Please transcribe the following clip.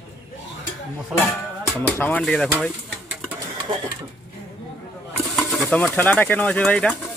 ମସଲା। ତମର ସାମାନ ଟିକେ ଦେଖୁନ୍ ଭାଇ। ତମର ଠେଲାଟା କେନ ଅଛେ ଭାଇ ଏଇଟା?